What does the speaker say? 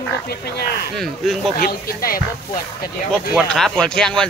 บ่ผิดพยาธิ อึ่งบ่ผิด เอากินได้บ่ปวดกระดูก บ่ปวดขาปวดแข้งว่า